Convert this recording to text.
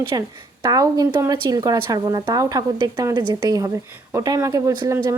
তাও কিন্তু আমরা চিলকরা ছাড়বো না, তাও ঠাকুর দেখতে আমাদের যেতেই হবে। ওটাই মাকে বলছিলাম যে।